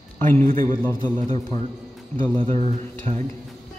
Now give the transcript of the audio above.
I knew they would love the leather part, the leather tag.